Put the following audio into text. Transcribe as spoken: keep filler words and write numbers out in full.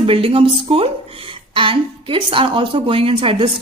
Building of school and kids are also going inside the.